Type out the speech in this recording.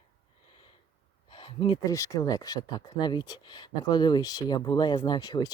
Мені трішки легше так. Навіть на кладовищі я була, я знаю, що ви.